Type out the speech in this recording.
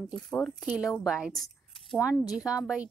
24 kilobytes. 1 gigabyte.